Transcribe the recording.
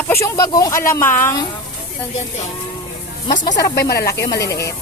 Tapos yung bagong alamang, mas masarap ba yung malalaki o maliliit?